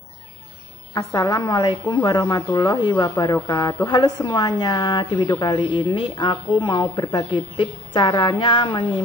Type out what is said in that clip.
Assalamualaikum warahmatullahi wabarakatuh. Halo semuanya, di video kali ini aku mau berbagi tips caranya menyimpan.